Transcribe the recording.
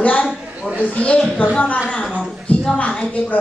Porque si esto no ganamos, si no gana este